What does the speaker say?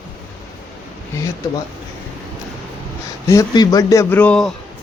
Happy birthday bro.